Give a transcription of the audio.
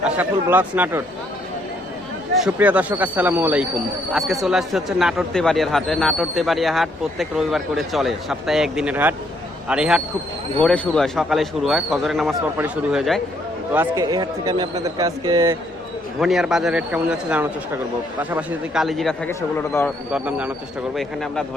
Ashraful blogs Natore. সুপ্রিয় দর্শক, আসসালামু আলাইকুম। আজকে চলে আসছে হচ্ছে নাটোর তেবাড়িয়ার হাটে। নাটোর তেবাড়িয়া হাট প্রত্যেক রবিবার করে চলে, সপ্তাহে একদিনের হাট। আর এই হাট খুব ভোরে শুরু হয়, সকালে শুরু হয়, ফজরের নামাজ পরপরই শুরু হয়ে যায়। তো আজকে এই হাট থেকে আমি আপনাদেরকে আজকে ধনিয়ার বাজার রেট কেমন যাচ্ছে জানানোর চেষ্টা করব। পাশাপাশি যদি কালিজিরা থাকে সেগুলোর দরদাম জানানোর চেষ্টা করবো। এখানে আমরা।